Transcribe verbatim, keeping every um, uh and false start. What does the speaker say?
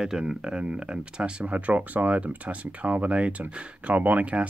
and, and, and potassium hydroxide and potassium carbonate and carbonic acid.